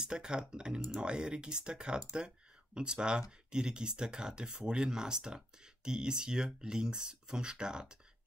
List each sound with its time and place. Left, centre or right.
0.0 s speech: centre